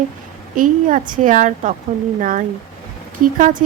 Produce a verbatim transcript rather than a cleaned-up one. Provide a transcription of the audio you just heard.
এই আছে আর তখনই নাই। কি কাজে।